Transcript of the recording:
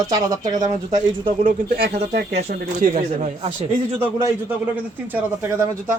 4000 টাকা দামের জুতা, এই জুতাগুলো কিন্তু 1000 টাকা cash on delivery. ঠিক আছে ভাই, আসেন। এই যে জুতাগুলো, এই জুতাগুলো কিন্তু 3-4 হাজার টাকা দামের জুতা।